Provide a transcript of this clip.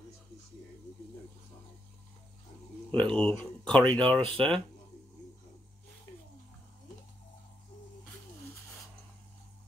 Little Corydoras there.